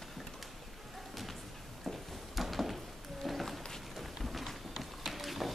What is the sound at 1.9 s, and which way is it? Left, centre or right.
Music, centre.